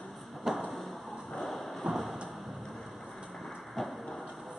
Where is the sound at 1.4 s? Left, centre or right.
Centre.